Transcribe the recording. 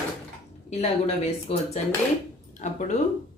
ఇలా కూడా వేసుకోవచ్చండి. అప్పుడు.